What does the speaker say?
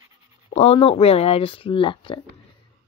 Well, not really, I just left it.